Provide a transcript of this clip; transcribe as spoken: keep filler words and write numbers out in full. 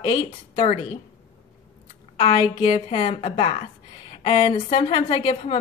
eight thirty, I give him a bath. And sometimes I give him a